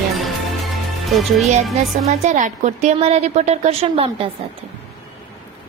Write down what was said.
તો જોઈએ આજના સમાચાર રાજકોટથી અમારા રિપોર્ટર કરશન બામટા સાથે.